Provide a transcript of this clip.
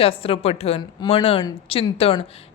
शास्त्रपठण, मनन, चिंतन.